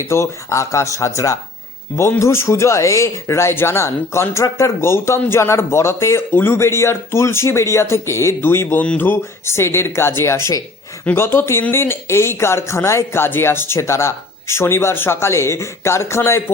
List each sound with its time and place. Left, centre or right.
0.1 s speech: left